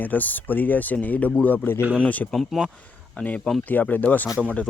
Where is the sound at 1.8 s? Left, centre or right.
Centre.